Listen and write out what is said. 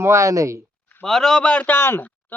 મોય નહીં. બરોબર તાન. તો.